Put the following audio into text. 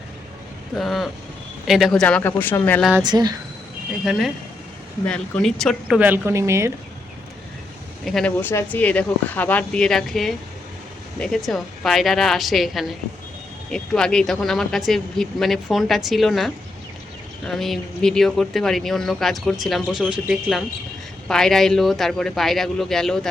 তো এই দেখো জামা কাপড় সব মেলা আছে এখানে, ব্যালকনি, ছোট্ট ব্যালকনি মেয়ের, এখানে বসে আছি। এই দেখো খাবার দিয়ে রাখে, দেখেছো? পায়রারা আসে এখানে একটু আগেই, তখন আমার কাছে মানে ফোনটা ছিল না, আমি ভিডিও করতে পারিনি, অন্য কাজ করছিলাম, বসে বসে দেখলাম পায়রা এলো, তারপরে পায়রাগুলো গেল।